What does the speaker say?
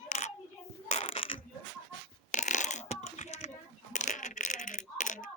Söyleyeceğimizi ne biliyorum fakat.